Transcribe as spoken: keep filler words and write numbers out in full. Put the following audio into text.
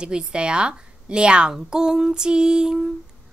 가지고 있어요. 两公斤.